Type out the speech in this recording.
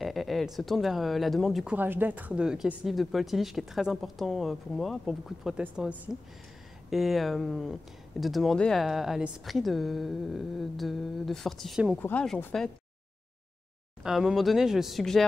Elle se tourne vers la demande du courage d'être, qui est ce livre de Paul Tillich, qui est très important pour moi, pour beaucoup de protestants aussi, et de demander à l'esprit de fortifier mon courage, en fait. À un moment donné, je suggère